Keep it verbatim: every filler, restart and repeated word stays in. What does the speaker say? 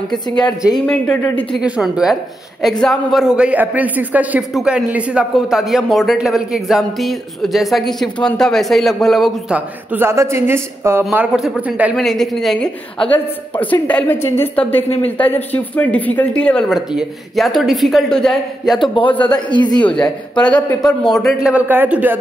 अंकित सिंह यार, JEE Main twenty twenty three के student हो यार, एग्जाम ओवर हो गई। अप्रैल सिक्स का शिफ्ट टू का एनालिसिस आपको बता दिया। मॉडरेट लेवल की एग्जाम थी, जैसा कि शिफ्ट वन था वैसा ही लगभग लगभग कुछ था, तो ज्यादा changes mark per percentile में नहीं देखने जाएंगे। अगर परसेंटाइल में चेंजेस तब देखने मिलता है जब शिफ्ट में डिफिकल्टी लेवल बढ़ती है, या तो डिफिकल्ट हो जाए या तो बहुत ज्यादा ईजी हो जाए। पर अगर paper moderate level का है तो।